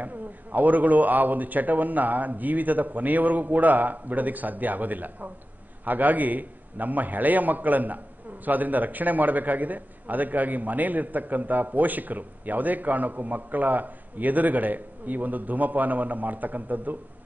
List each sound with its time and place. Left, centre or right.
0.0 s a man's voice: right